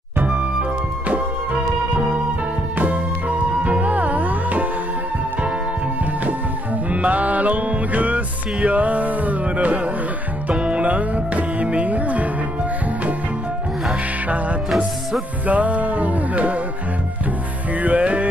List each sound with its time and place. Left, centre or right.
0.3 s music: right
6.9 s music: right
15.4 s music: right
17.8 s music: right